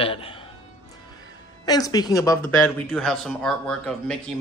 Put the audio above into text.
Bed. And speaking above the bed, we do have some artwork of Mickey